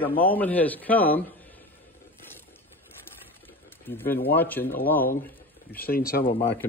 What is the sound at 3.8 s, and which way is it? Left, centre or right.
Speech, centre.